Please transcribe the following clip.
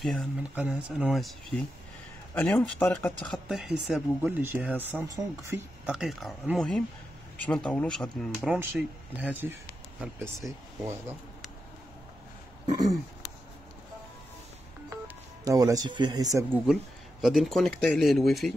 سفيان من قناة أنواسي في اليوم في طريقة تخطي حساب جوجل لجهاز سامسونج في دقيقة. المهم باش ما نطولوش غادي نبرونشي الهاتف على ال PC. وهذا هو الهاتف فيه حساب جوجل، غادي نكونيكتي عليه الويفي.